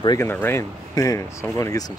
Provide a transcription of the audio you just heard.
Breaking the rain. So I'm going to get some